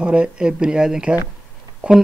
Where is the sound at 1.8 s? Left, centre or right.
Right.